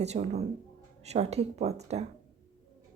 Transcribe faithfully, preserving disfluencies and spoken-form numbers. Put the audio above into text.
চলুন, সঠিক পথটা।